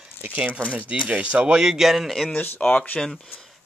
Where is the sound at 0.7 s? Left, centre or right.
Right.